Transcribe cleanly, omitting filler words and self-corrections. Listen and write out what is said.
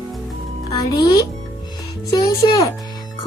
あれ？先生、